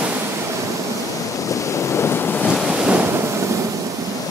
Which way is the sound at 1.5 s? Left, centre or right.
Left.